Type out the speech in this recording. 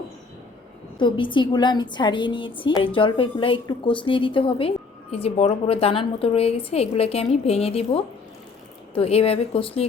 তো বিচিগুলো আমি ছাড়িয়ে নিয়েছি। এই জলপাইগুলো একটু কষলিয়ে দিতে হবে। এই যে বড় বড় দানার মতো রয়ে গেছে, এগুলোকে আমি ভেঙে দিব। তো এভাবে কষলিয়ে।